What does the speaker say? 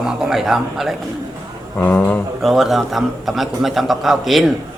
มันก็ไม่ทำอะไรกัน อ๋อ เราว่าทำไมคุณไม่ทำกับข้าวกิน